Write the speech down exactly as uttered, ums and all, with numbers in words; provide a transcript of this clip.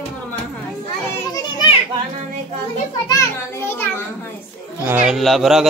लबरा।